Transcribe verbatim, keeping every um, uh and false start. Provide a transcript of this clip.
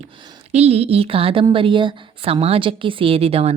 ಇಲ್ಲಿ ಈ ಕಾದಂಬರಿಯ ಸಮಾಜಕ್ಕೆ ಸೇರಿದವನ.